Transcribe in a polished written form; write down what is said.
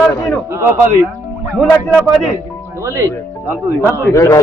ఇంకో 10. 3,10,000.